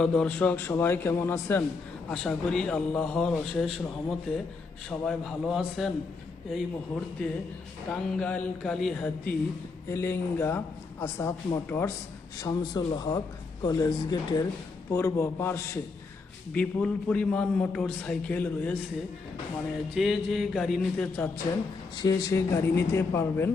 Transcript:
দর্শক সবাই কেমন আছেন? আশা করি আল্লাহর অশেষ রহমতে সবাই ভালো আছেন। এই মুহূর্তে টাঙ্গাইল কালিহাতী এলেঙ্গা আসাদ মোটরস শামসুল হক কলেজ গেটের পূর্ব পার্শ্বে বিপুল পরিমাণ মোটর সাইকেল রয়েছে। মানে যে যে গাড়ি নিতে চাচ্ছেন সে সে গাড়ি নিতে পারবেন।